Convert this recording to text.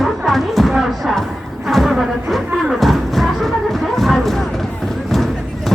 তামিম বর্ষা, ঝাঁঝর বাজাচ্ছে পূর্ণতা, কাঁসর বাজাচ্ছে আলিফ।